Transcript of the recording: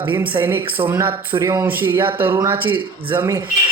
भीमसैनिक सोमनाथ सूर्यवंशी या तरुणाची.